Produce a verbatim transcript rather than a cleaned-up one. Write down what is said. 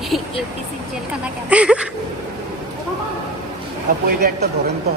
এফডিসির জেলখানা কেমন? আপু, এটা একটা ধরেন তো।